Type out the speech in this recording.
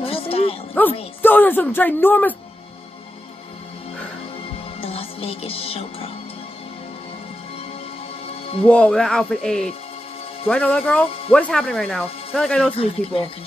Those are some ginormous. The Las Vegas showgirl. Whoa, that outfit ate. Do I know that girl? What is happening right now? I feel like I know some of these people.